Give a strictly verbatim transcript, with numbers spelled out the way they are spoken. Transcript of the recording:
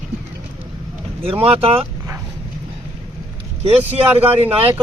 నిర్మాత కేసీఆర్ గారి నాయక.